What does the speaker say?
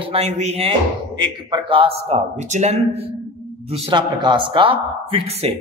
घटनाएं हुई हैं, एक प्रकाश का विचलन, दूसरा प्रकाश का विक्षेप।